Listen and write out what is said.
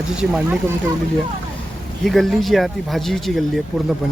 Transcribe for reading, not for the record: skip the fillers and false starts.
भाजीची मांडणी करून ठेवलेली आहे. ही गल्ली जी आहे ती भाजीची गल्ली आहे पूर्णपणे.